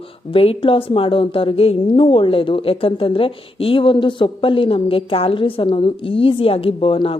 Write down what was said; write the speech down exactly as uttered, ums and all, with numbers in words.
Weight loss ಮಾಡುವಂಥವ್ರಿಗೆ ಇನ್ನೂ ಒಳ್ಳೆಯದು. ಯಾಕಂತಂದರೆ ಈ ಒಂದು ಸೊಪ್ಪಲ್ಲಿ ನಮಗೆ ಕ್ಯಾಲರೀಸ್ ಅನ್ನೋದು ಈಸಿಯಾಗಿ ಬರ್ನ್ ಆಗುತ್ತೆ.